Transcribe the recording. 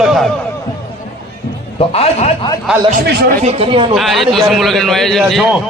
તો આજ આ લક્ષ્મી સ્વરૂપી કન્યાનું આ રીતનું સમૂહ લગ્નનું આયોજન છે.